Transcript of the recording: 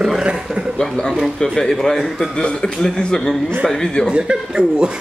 واحد ال intro مكتوب فيها إبراهيم تدوز 30 secondes نص تاع الفيديو.